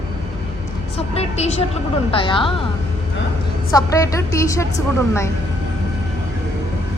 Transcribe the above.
Separate tea షర్ట్లు కూడా ఉంటాయా? Separate T shirts కూడా ఉన్నాయి.